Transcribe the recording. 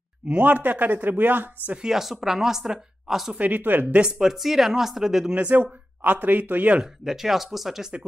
Moartea care trebuia să fie asupra noastră a suferit-o El. Despărțirea noastră de Dumnezeu a trăit-o El. De aceea a spus aceste